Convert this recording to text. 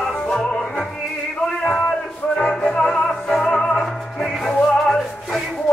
Y dolerá el fracaso, igual, igual.